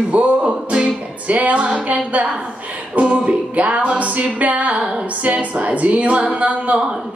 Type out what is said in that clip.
Чего ты хотела, когда убегала в себя, всех сводила на ноль.